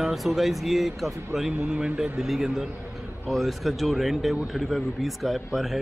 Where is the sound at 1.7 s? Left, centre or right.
Centre.